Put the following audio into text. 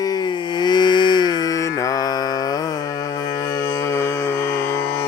না।